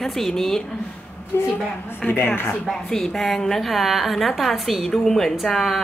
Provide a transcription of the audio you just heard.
คะสีนี้ สีแบง สีแบงค่ะ สีแบง สีแบงนะคะหน้าตาสีดูเหมือนจะ